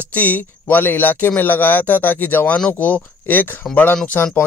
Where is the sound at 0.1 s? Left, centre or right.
Left.